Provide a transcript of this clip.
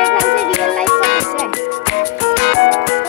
ख्याल से real life का पूछ रहा है।